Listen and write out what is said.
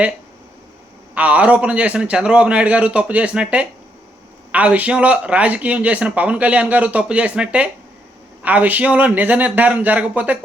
ఆ ఆరోపణ చేసిన చంద్రబాబు నాయుడు గారు తప్పు చేసినట్టే, ఆ విషయంలో రాజకీయం చేసిన పవన్ కళ్యాణ్ గారు తప్పు చేసినట్టే. ఆ విషయంలో నిజ నిర్ధారణ జరగకపోతే.